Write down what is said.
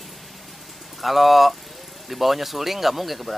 Kalau dibawanya suling nggak mungkin keberatan.